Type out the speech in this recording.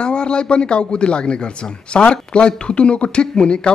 जनावरलाई पनि काउकुती लाग्ने गर्छ। सार्कलाई थुतुनोको ठिक मुनि।